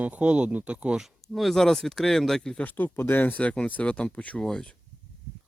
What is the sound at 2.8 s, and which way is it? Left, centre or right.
Speech, left.